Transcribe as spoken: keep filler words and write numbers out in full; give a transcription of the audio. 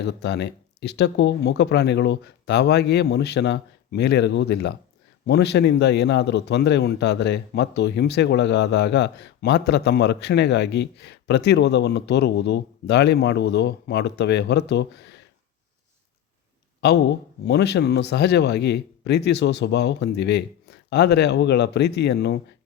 ಆಗುತ್ತಾನೆ. ಇಷ್ಟಕ್ಕೂ ಮೂಕಪ್ರಾಣಿಗಳು ತಾವಾಗಿಯೇ ಮನುಷ್ಯನ ಮೇಲೆರಗುವುದಿಲ್ಲ. ಮನುಷ್ಯನಿಂದ ಏನಾದರೂ ತೊಂದರೆ ಉಂಟಾದರೆ ಮತ್ತು ಹಿಂಸೆಗೊಳಗಾದಾಗ ಮಾತ್ರ ತಮ್ಮ ರಕ್ಷಣೆಗಾಗಿ ಪ್ರತಿರೋಧವನ್ನು ತೋರುವುದು, ದಾಳಿ ಮಾಡುವುದೋ ಮಾಡುತ್ತವೆ ಹೊರತು ಅವು ಮನುಷ್ಯನನ್ನು ಸಹಜವಾಗಿ ಪ್ರೀತಿಸುವ ಸ್ವಭಾವ ಹೊಂದಿವೆ. ಆದರೆ ಅವುಗಳ ಪ್ರೀತಿಯನ್ನು.